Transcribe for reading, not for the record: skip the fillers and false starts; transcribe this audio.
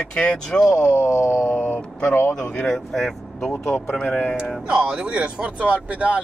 Echeggiò, però devo dire, è dovuto premere. No, devo dire, sforzo al pedale.